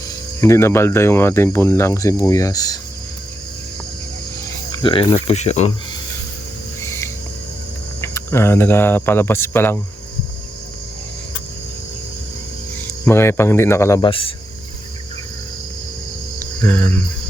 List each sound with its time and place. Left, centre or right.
0.4 s speech: centre
4.7 s cricket: left
5.1 s speech: left
6.8 s owl: centre
8.0 s speech: centre
13.1 s speech: centre
16.4 s cricket: centre